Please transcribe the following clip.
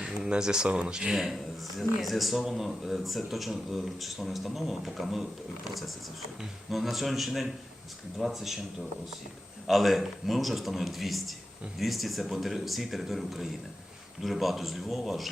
Не з'ясовано ще. Ні, Ні. з'ясовано, це точно число не встановлено, поки ми в процесі це все. Ну, на сьогоднішній день 20 з чим-то осіб. Але ми вже встановили 200. 200 – це по всій території України. Дуже багато з Львова, з